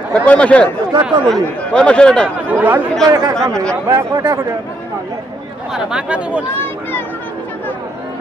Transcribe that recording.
এটা কয় মাসের? কয় মাসের এটা?